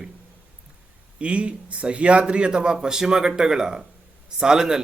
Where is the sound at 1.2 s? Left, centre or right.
Right.